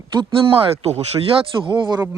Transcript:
Тут немає того, що я цього виробника.